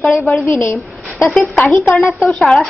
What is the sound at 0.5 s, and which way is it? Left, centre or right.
Speech, left.